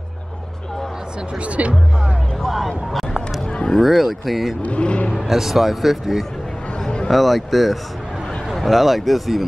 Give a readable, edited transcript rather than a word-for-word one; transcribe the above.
That's interesting. Really clean S550. I like this, but I like this even